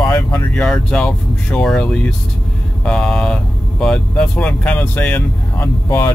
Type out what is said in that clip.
500 yards out from shore at least. But that's what I'm kind of saying on